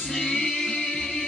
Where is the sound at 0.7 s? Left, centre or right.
Left.